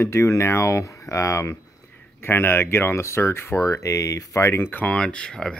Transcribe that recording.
Do now, kind of get on the search for a fighting conch. I've